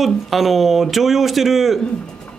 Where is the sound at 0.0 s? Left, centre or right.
Centre.